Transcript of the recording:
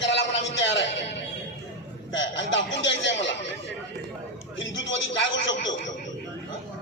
करायला पण आम्ही तयार आहे काय, आणि दाखवून द्यायचं आहे मला हिंदुत्ववादी काय करू शकतो.